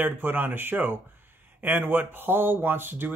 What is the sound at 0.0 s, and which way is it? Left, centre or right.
Speech, right.